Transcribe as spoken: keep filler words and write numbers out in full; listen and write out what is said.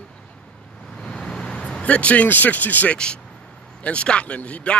fifteen sixty-six in Scotland. He died.